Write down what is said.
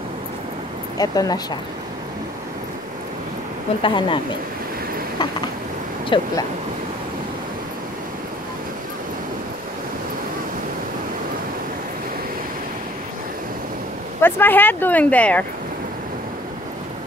Eto na siya. Puntahan namin. Joke lang. What's my head doing there?